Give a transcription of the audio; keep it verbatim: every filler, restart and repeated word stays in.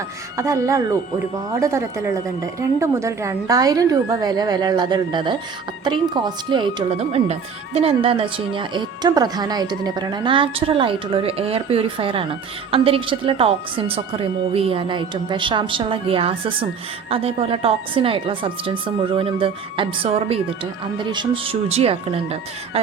അതല്ല ഉള്ളൂ, ഒരുപാട് തരത്തിലുള്ളതുണ്ട്. രണ്ട് മുതൽ രണ്ടായിരം രൂപ വില വില ഉള്ളതുണ്ടത്. അത്രയും കോസ്റ്റ്ലി ആയിട്ടുള്ളതും ഉണ്ട്. ഇതിനെന്താണെന്ന് വെച്ച് കഴിഞ്ഞാൽ ഏറ്റവും പ്രധാനമായിട്ട് ഇതിനെ പറയുന്നത് നാച്ചുറൽ ആയിട്ടുള്ളൊരു എയർ പ്യൂരിഫയർ ആണ്. അന്തരീക്ഷത്തിലെ ടോക്സിൻസ് ഒക്കെ റിമൂവ് ചെയ്യാനായിട്ടും വിഷാംശമുള്ള ഗ്യാസസും അതേപോലെ ടോക്സിൻ ആയിട്ടുള്ള സബ്സ്റ്റൻസും മുഴുവനും ഇത് അബ്സോർബ് ചെയ്തിട്ട് അന്തരീക്ഷം ശുചിയാക്കുന്നുണ്ട്.